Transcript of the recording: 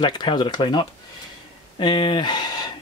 Black powder to clean up.